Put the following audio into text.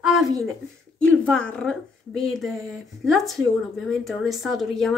Alla fine il VAR vede l'azione, ovviamente non è stato richiamato.